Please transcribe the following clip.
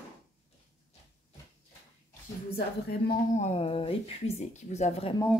Qui vous a vraiment épuisé, qui vous a vraiment